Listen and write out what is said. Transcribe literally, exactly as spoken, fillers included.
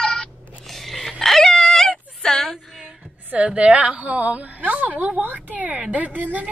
Okay, so so they're at home. No, we'll walk there. They're, they're